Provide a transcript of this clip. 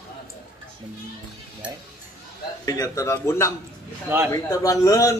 Mình để. Mình là tập đoàn 4 năm. Rồi. Mình tập đoàn lớn hơn.